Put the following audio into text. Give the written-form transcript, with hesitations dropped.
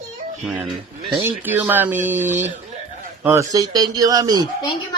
Man. Thank you, Mommy. Oh, say thank you, Mommy. Thank you.